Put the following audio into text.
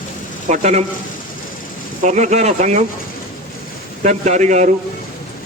పట్టణం స్వర్ణకార సంఘం చారి గారు.